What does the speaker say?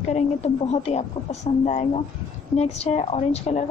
करेंगे तो बहुत ही आपको पसंद आएगा। नेक्स्ट है ऑरेंज कलर।